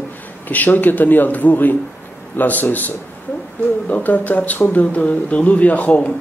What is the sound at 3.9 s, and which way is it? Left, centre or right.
Speech, left.